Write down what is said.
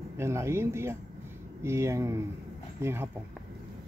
En la India y en Japón.